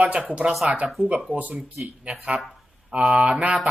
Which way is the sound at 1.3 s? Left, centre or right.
Right.